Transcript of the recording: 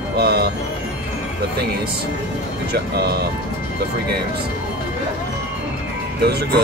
The thingies, the free games. Those are good.